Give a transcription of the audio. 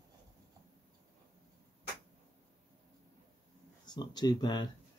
It's not too bad.